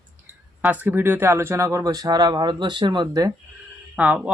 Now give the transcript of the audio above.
আজকে ভিডিওতে আলোচনা করব সারা ভারতবর্ষের মধ্যে।